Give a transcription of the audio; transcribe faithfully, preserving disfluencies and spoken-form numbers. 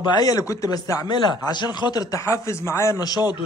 الطبيعية اللي كنت بستعملها عشان خاطر تحفز معايا النشاط.